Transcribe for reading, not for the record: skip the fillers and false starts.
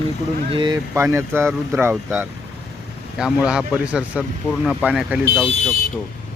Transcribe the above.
इकडून हे पाण्याचा रुद्र अवतार, त्यामुळं हा परिसर संपूर्ण पाण्याखाली जाऊ शकतो.